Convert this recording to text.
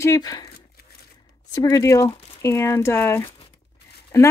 Cheap, super good deal, and